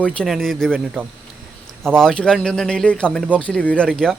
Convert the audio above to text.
തന്നെയാണ് ഇത് വരുന്നത് കേട്ടോ. അപ്പോൾ ആവശ്യക്കാരുണ്ടെന്നുണ്ടെങ്കിൽ കമൻറ്റ് ബോക്സിൽ വിവരം അറിയിക്കുക.